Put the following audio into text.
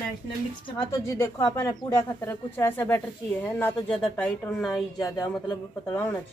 इसने मिक्स कर। हाँ तो जी देखो, अपन पूड़ा खातर कुछ ऐसा बैटर चाहिए है, ना तो ज़्यादा टाइट और ना ही ज़्यादा मतलब पतला होना चाहिए।